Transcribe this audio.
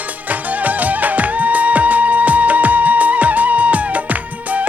(no speech)